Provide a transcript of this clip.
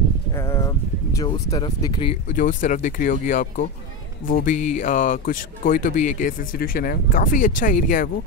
जो उस तरफ दिख रही होगी आपको, वो भी कुछ कोई तो भी एक ऐसी इंस्टीट्यूशन है। काफ़ी अच्छा एरिया है वो।